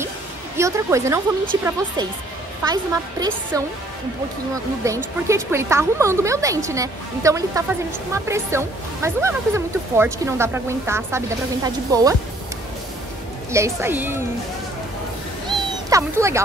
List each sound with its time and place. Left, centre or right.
0.6 s speech: centre
2.6 s speech: centre
4.8 s speech: centre
13.5 s speech: centre
15.9 s speech: centre